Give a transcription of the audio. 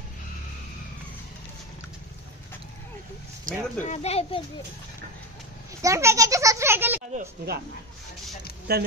మింగద్దు. Don't forget to subscribe. ఇంకా.